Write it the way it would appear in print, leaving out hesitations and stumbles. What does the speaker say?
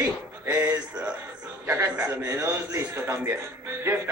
Sí, es más o menos listo también. Ya está.